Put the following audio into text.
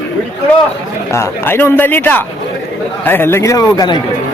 ആ, അതിനൊന്തല്ലിട്ടാ, അല്ലെങ്കിൽ പോകാനായിട്ട്.